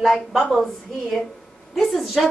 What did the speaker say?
Like bubbles here. This is just.